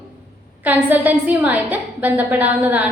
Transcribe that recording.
കൺസൾട്ടൻസിയുമായിട്ട് ബന്ധപ്പെടാവുന്നതാണ്.